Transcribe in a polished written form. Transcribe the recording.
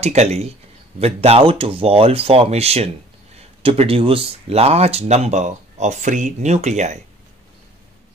Without wall formation to produce large number of free nuclei.